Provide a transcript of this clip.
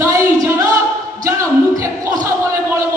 তাই যারা যারা মুখে কথা বলে বড়।